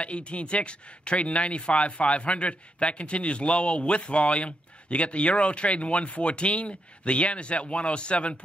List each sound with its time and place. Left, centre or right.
0.0 s speech: left